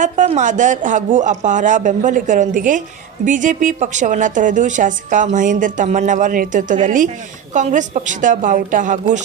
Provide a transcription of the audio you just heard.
ಮಾದರ್ ಹಾಗೂ ಅಪಾರ ಬೆಂಬಲಿಗರೊಂದಿಗೆ ಬಿಜೆಪಿ ಪಕ್ಷವನ್ನು ತೊರೆದು ಶಾಸಕ ಮಹೇಂದ್ರ ತಮ್ಮಣ್ಣವರ ನೇತೃತ್ವದಲ್ಲಿ ಕಾಂಗ್ರೆಸ್ ಪಕ್ಷದ ಬಾವುಟ ಹಾಗೂ.